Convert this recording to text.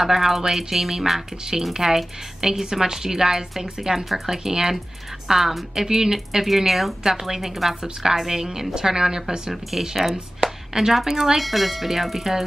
Heather Holloway, Jamie Mack, and Shane K. Thank you so much to you guys. Thanks again for clicking in. If you're new, definitely think about subscribing and turning on your post notifications and dropping a like for this video because